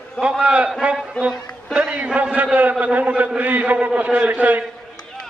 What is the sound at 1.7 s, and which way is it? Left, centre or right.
A man's voice, right.